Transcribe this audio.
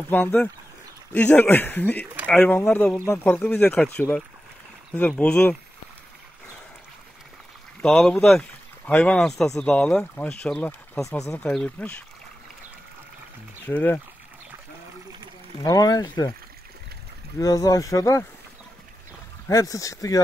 Toplandı. İyice hayvanlar da bundan korkup iyice kaçıyorlar. Mesela bozu dağlı, bu da hayvan hastası dağlı. Maşallah tasmasını kaybetmiş. Şöyle. Tamam işte. Biraz daha aşağıda. Hepsi çıktı.